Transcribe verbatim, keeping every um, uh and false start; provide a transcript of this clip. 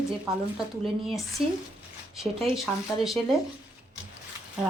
যে পালংটা তুলে নিয়ে এসেছি সেটাই সান্তার এসেলে।